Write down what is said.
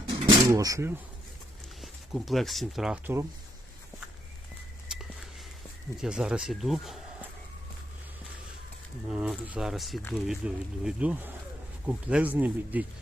Оголошую. В комплект з цим трактором. От я зараз іду. Зараз іду, іду, іду, іду. В комплект з ним йде.